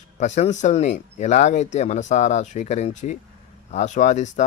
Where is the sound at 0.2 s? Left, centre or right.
Left.